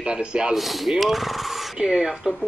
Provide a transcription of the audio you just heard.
Ήταν σε άλλο σημείο. Και αυτό που